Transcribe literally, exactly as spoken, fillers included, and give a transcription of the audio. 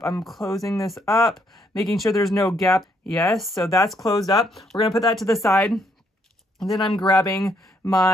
I'm closing this up, making sure there's no gap. Yes, so that's closed up. We're gonna put that to the side. And then I'm grabbing my